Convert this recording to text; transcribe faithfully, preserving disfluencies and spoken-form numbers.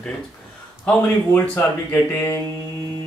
How many volts are we getting?